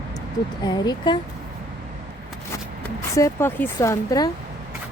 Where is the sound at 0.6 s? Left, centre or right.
Centre.